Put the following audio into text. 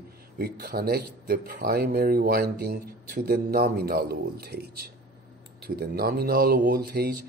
We connect the primary winding to the nominal voltage. To the nominal voltage.